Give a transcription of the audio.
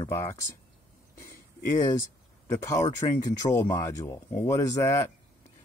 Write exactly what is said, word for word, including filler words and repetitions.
Box is the powertrain control module. Well, what is that?